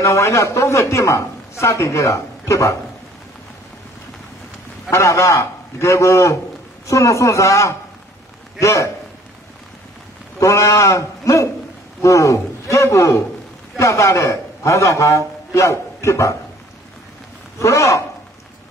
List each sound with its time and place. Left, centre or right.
0.0 s a man's voice: left
4.9 s a man's voice: left
10.4 s a man's voice: left
17.6 s a man's voice: left